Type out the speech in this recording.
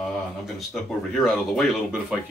And I'm going to step over here out of the way a little bit if I can.